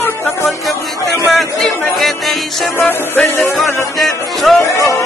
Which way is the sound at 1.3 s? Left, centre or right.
Centre.